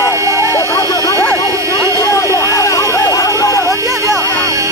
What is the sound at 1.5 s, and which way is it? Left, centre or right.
Vehicle, right.